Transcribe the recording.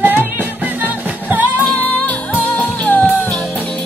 Play with our love.